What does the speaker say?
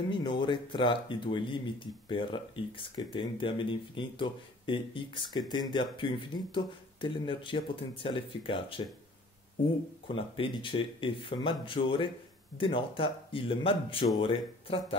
Minore tra i due limiti per x che tende a meno infinito e x che tende a più infinito dell'energia potenziale efficace. U con appendice F maggiore denota il maggiore tra